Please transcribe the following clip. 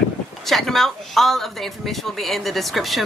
Check them out. All of the information will be in the description.